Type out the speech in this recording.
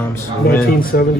1970.